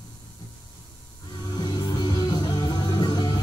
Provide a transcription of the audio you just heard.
(no speech)